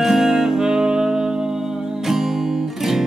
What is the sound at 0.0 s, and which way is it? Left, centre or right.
Music, centre.